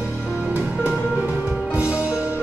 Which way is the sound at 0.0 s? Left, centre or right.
Centre.